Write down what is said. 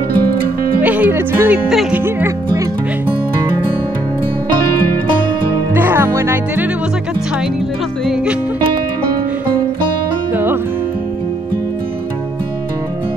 Wait, it's really thick here. Wait. Damn, when I did it, it was like a tiny little thing. No.